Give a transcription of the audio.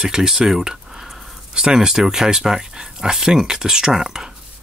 Sealed. Stainless steel case back. I think the strap.